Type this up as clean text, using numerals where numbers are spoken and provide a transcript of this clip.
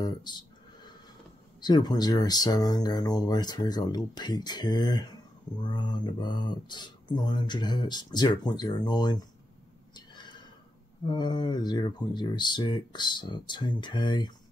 Hertz, 0.07 going all the way through. Got a little peak here, round about 900 hertz, 0.09, 0.06, 10K.